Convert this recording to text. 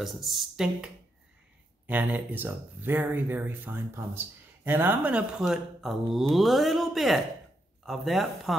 Doesn't stink, and it is a very, very fine pumice. And I'm going to put a little bit of that pumice.